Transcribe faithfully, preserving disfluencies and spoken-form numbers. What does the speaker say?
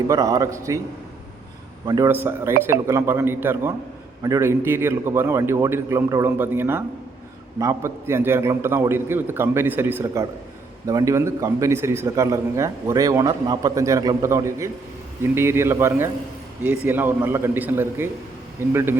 Khyber RXT வண்டியோட right side லுக்கெல்லாம் பாருங்கள், நீட்டாக இருக்கும். வண்டியோட இன்டீரியர் லுக்கை பாருங்கள். வண்டி ஓடி இருக்க கிலோமீட்டர் எவ்வளோன்னு பார்த்தீங்கன்னா நாற்பத்தி அஞ்சாயிரம் கிலோமீட்டர் தான் ஓடி இருக்குது, with company service record. இந்த வண்டி வந்து கம்பெனி சர்வீஸ் ரெக்கார்டில் இருக்குங்க. ஒரே ஓனர், நாற்பத்தஞ்சாயிரம் கிலோமீட்டர் தான் ஓடி இருக்குது. இன்டீரியரில் பாருங்கள், ஏசி எல்லாம் ஒரு நல்ல கண்டிஷனில் இருக்குது. இன்பில்ட்.